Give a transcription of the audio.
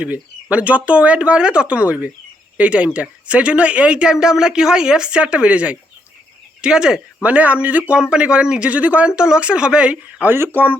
মানে যত ওয়েট বাড়বে তত মরবে এই টাইমটা। সেই জন্য এই টাইমটা আমরা কী হয়, এফসিআরটা বেড়ে যায়, ঠিক আছে? মানে আপনি যদি কোম্পানি করেন, নিজে যদি করেন তো লোকসান হবেই, আবার যদি।